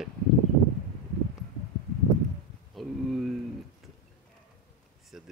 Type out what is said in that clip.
Puta.